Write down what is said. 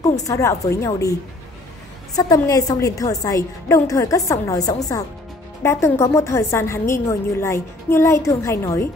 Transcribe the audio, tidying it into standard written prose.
Cùng sa đọa với nhau đi. Sát Tâm nghe xong liền thở dài, đồng thời cất giọng nói dõng dạc. Đã từng có một thời gian hắn nghi ngờ Như Lai, Như Lai thường hay nói.